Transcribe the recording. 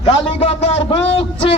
কালীগঙ্গার বুক।